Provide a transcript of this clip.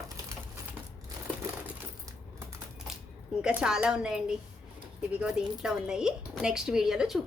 ఇంకా చాలా ఉన్నాయండి, ఇవిగో దీంట్లో ఉన్నాయి. నెక్స్ట్ వీడియోలో.